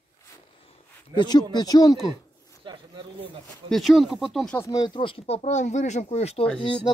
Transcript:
Печенку. Саша, на рулона. Печенку потом сейчас мы трошки поправим, вырежем кое-что. И на